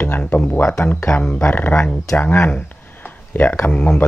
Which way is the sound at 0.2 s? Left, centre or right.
Left.